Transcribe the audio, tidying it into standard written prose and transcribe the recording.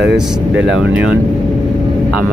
De la Unión.